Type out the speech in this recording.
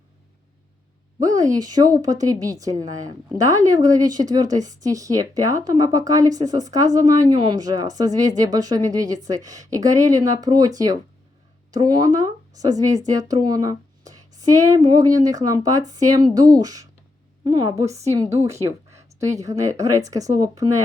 Было еще употребительное. Далее в главе 4 стихе 5 Апокалипсиса сказано о нем же, о созвездии Большой Медведицы, и горели напротив трона, созвездия трона, семь огненных лампад, семь душ, ну або сім духів. Стоїть грецьке слово.